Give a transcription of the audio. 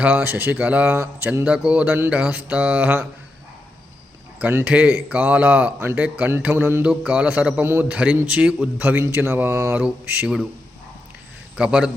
శశికళ చందకోదండహస్తాః. కంఠే కాల అంటే కంఠమునందు కాలసర్పము ధరించి ఉద్భవించినవారు శివుడు. కపర్ద.